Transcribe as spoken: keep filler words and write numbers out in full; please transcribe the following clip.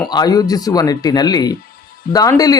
ಆಯೋಜಿಸುವ ನಿಟ್ಟಿನಲ್ಲಿ ದಾಂಡೇಲಿ.